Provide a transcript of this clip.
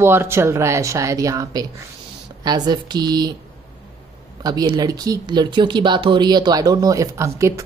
War चल रहा है शायद यहाँ पे, एज if कि अब ये लड़कियों की बात हो रही है, तो I don't know if Ankit.